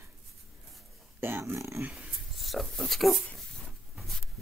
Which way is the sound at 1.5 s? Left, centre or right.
Right.